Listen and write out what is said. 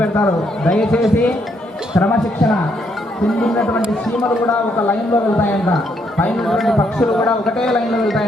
పెడతారు. దయచేసి క్రమశిక్షణ. కింద ఉన్నటువంటి చీమలు కూడా ఒక లైన్లో వెళ్తాయంట, పైన ఉన్నటువంటి పక్షులు కూడా ఒకటే లైన్లో వెళ్తాయంట.